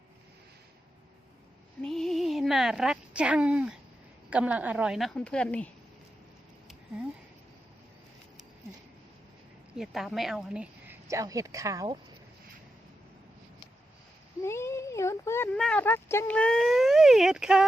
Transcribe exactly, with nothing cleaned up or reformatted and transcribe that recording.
นี่น่ารักจัง กำลังอร่อยนะเพื่อนๆนี่ ฮะ อย่าตามไม่เอาอันนี้ จะเอาเห็ดขาว นี่เพื่อนๆน่ารักจังเลย เห็ดขาว